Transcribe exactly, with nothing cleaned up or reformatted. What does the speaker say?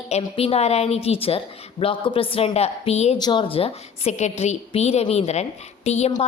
M P Narayani teacher, block president P A George, secretary P Raveendran, T M.